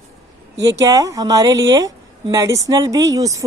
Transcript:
ये क्या है हमारे लिए मेडिसिनल भी यूजफुल।